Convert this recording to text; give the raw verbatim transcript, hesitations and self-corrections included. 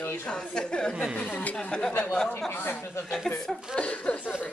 That love taking pictures of their food.